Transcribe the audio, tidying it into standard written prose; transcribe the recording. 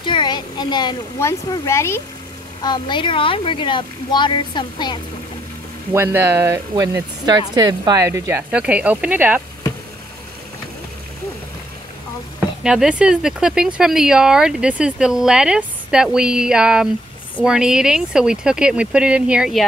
Stir it, and then once we're ready, later on, we're gonna water some plants with them. When it starts to biodigest. Okay, open it up. Now this is the clippings from the yard. This is the lettuce that we weren't eating, so we took it and we put it in here.